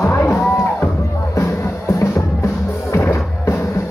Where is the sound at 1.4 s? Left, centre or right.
Left.